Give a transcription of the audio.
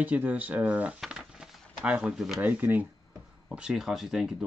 Je dus eigenlijk de berekening op zich, als je het één keer.